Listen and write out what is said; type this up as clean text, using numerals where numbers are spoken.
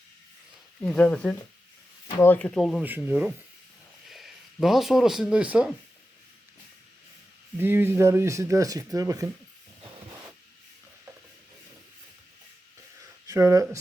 İnternetin daha kötü olduğunu düşünüyorum. Daha sonrasında ise DVD'ler, VCD'ler çıktı. Bakın. Şöyle.